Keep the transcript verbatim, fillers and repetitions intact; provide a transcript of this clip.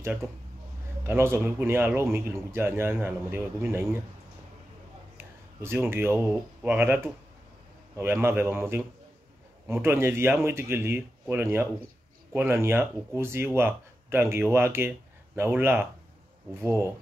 Itatu kana usome ivukuni ya Alomi kilungu kya nyanya na muthia wa ikumi na inya. Usungio wa katatu, mawia ma Veva Mutheu. Kumutonyethya mwitikili kwonania kwonania ukusi wa utangio wake na ula uvoo.